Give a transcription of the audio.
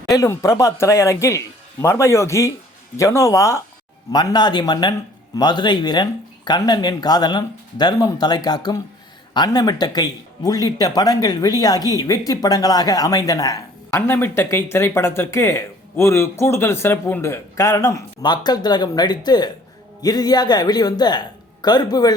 மேலும் பிரபா திரையரங்கில் மர்மயோகி, ஜனோவா, மன்னாதி மன்னன், மதுரை வீரன், கண்ணன் என் காதலன், தர்மம் தலைக்காக்கும், அன்னமிட்ட கை உள்ளிட்ட படங்கள் வெளியாகி வெற்றி படங்களாக அமைந்தன. அன்னமிட்ட கை திரைப்படத்திற்கு ஒரு கூடுதல் சிறப்பு உண்டு. காரணம், மக்கள் திலகம் நடித்து இறுதியாக வெளிவந்த கருப்பு வெள்ளை.